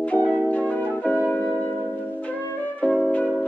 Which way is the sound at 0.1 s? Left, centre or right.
Left.